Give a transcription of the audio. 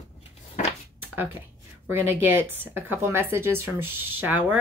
Okay, we're going to get a couple messages from Shower.